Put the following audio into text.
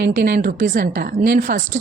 99 rupees అంట. నేను first.